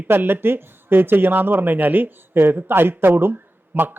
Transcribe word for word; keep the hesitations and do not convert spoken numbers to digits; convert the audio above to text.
Pellet ചെയ്യണമെന്ന് പറഞ്ഞു കഴിഞ്ഞാൽ അരിത്തവിടും മക്ക.